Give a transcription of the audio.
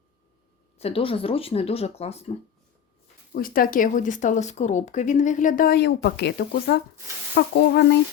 Це дуже зручно і дуже класно. Ось так я його дістала з коробки. Він виглядає, у пакетику запакований.